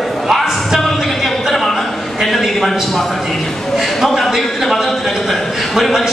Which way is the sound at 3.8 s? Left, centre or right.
Centre.